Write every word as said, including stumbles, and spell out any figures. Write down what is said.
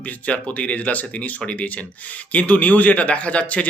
বিচারপতির এজলাসে তিনি সরিয়ে দিয়েছেন। কিন্তু নিউজে এটা দেখা যাচ্ছে যে।